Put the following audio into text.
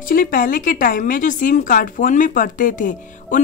Actually पहले के time में जो SIM card phone में पड़ते थे उन।